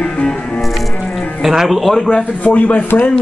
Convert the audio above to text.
And I will autograph it for you, my friend.